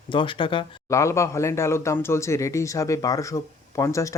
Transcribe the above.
10 টাকা। লাল বা হল্যান্ড আলুর দাম চলছে রেডি হিসাবে 1250।